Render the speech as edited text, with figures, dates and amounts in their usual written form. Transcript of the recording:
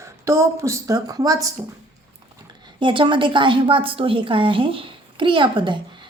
तो पुस्तक वाचतो. याच्यामध्ये काय आहे? वाचतो हे काय आहे? क्रियापद आहे.